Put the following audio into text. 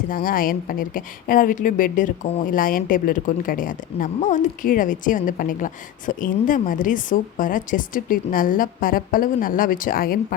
தாங்க அயன் பண்ணியிருக்கேன். எல்லார் வீட்லேயும் பெட் இருக்கும், இல்லை அயன் டேபிள் இருக்கும்னு கிடையாது. நம்ம வந்து கீழே வச்சே வந்து பண்ணிக்கலாம். ஸோ இந்த மாதிரி சூப்பராக செஸ்ட்டு ப்ளீட் நல்லா பரப்பளவு நல்லா வச்சு அயன்.